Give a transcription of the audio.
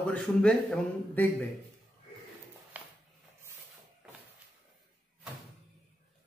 করে শুনবে এবং দেখবে।